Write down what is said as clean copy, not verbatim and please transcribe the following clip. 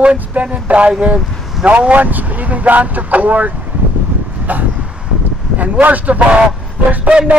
One's been indicted. No one's even gone to court. And worst of all, there's been no